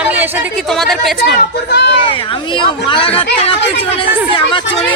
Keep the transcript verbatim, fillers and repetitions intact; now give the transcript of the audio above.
আমি এসে দেখি তোমাদের পেছন। আমিও মালা গাঁথতে গাঁথতে চলে এসেছি, আবার চলে।